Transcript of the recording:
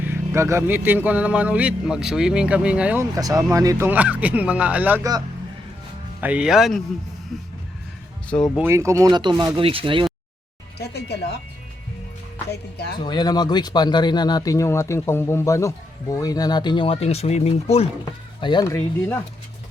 Gagamitin ko na naman ulit. Mag-swimming kami ngayon kasama nitong aking mga alaga. Ayan. So buuin ko muna itong mga gawiks ngayon. Excited ka, Lok? Excited ka? So ayan na mga gawiks, paandarin na natin yung ating pangbomba, no. Buuin na natin yung ating swimming pool. Ayan, ready na.